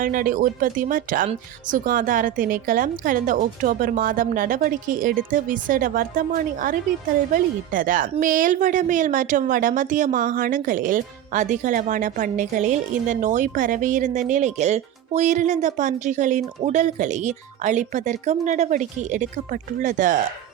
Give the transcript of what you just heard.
கால்நடை உற்பத்தி மற்றும் சுகாதார திணைக்களம் கடந்த அக்டோபர் மாதம் நடவடிக்கை எடுத்து விசேட வர்த்தமானி அறிவித்தல் வெளியிட்டது. மேல் வடமேல் மற்றும் வடமத்திய மாகாணங்களில் அதிகளவான பண்ணைகளில் இந்த நோய் பரவியிருந்த நிலையில் உயிரிழந்த பன்றிகளின் உடல்களை அழிப்பதற்கும் நடவடிக்கை எடுக்கப்பட்டுள்ளது.